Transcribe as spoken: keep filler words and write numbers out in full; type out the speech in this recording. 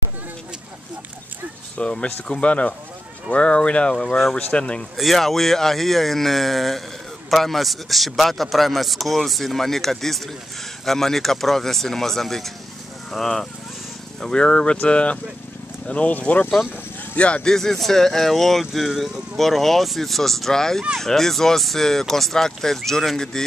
So, Mister Cumbano, where are we now and where are we standing? Yeah, we are here in uh, primary, Shibata Primary Schools in Manica District, uh, Manica Province in Mozambique. Ah, and we are with uh, an old water pump? Yeah, this is a, a old uh, borehole. It was dry. Yeah. This was uh, constructed during the